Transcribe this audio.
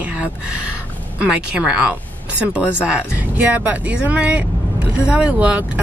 Have my camera out. Simple as that. Yeah, but this is how they look.